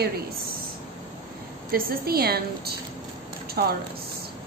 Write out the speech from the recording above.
Aries. This is the end. Taurus.